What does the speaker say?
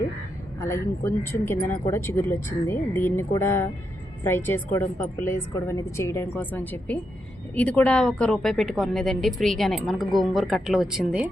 అలాగే ఇంకొంచెం కిందన కూడా చిగుర్లు వచ్చింది. దీన్ని కూడా ఫ్రై చేసుకోవడం, పప్పులు వేసుకోవడం అనేది చేయడం కోసం అని చెప్పి ఇది కూడా 1 రూపాయి పెట్టి కొనలేదండి, ఫ్రీగానే మనకు గోంగూర కట్టలో వచ్చింది.